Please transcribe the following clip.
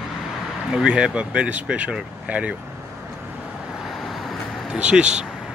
We have a very special patio. This is